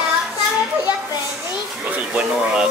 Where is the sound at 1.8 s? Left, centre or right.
Centre.